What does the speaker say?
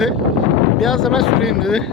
Biraz da ben süreyim dedi.